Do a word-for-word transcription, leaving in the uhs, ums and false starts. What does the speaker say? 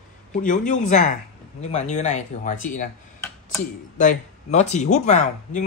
Hút yếu như ông già. Nhưng mà như thế này thử hỏi chị này, chị đây, nó chỉ hút vào nhưng.